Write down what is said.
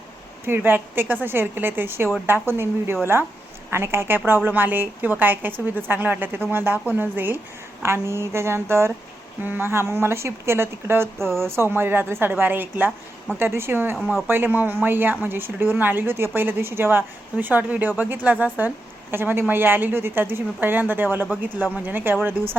Feedback ते कसं share केलं ते शेवट दाखवून देईन व्हिडिओला आणि काय काय प्रॉब्लेम आले किंवा काय काय सुविधा चांगल्या वाटल्या ते तुम्हाला दाखवूनच देईल. आणि त्याच्यानंतर हां, मग मला शिफ्ट केलं तिकडं सोमवारी रात्री 12:30-1ला. मग त्या दिवशी पहिले मैया म्हणजे शिर्डीवरून आलेली होती. पहिल्या दिवशी जेव्हा तुम्ही शॉर्ट व्हिडिओ बघितलाच असेल, त्याच्यामध्ये मैया आलेली होती. त्या दिवशी मी पहिल्यांदा देवाला बघितलं, म्हणजे नाही का एवढ्या दिवसा.